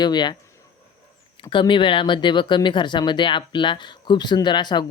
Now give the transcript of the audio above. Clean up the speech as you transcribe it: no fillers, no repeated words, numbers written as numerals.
घेऊया. कमी वेळामध्ये व कमी खर्चामध्ये आपला खूप सुंदर असा.